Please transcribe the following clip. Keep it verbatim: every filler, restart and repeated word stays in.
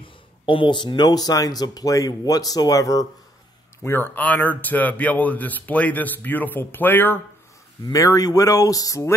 Almost no signs of play whatsoever. We are honored to be able to display this beautiful player, Merry Widow Slick.